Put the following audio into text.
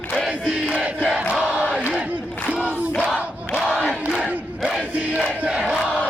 Eziyete hayır, susma, haykır, eziyete hayır.